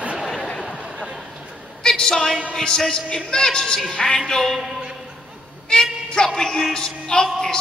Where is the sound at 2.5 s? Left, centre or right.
Centre.